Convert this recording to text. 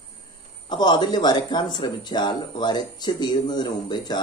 അപ്പോൾ അതിൽ വരക്കാൻ ശ്രമിച്ചാൽ വരച്ച് തീരുന്നതിന് മുമ്പേ.